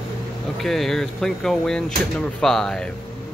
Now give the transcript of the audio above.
Okay, here's Plinko win chip number 5.